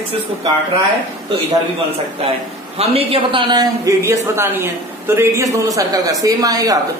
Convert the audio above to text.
Axis को काट रहा है तो इधर भी बन सकता है। हमें क्या बताना है, रेडियस बतानी है, तो रेडियस दोनों सर्कल का सेम आएगा, तो।